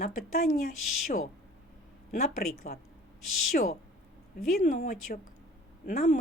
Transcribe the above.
На питання "що?". Наприклад, що? Віночок, намисто.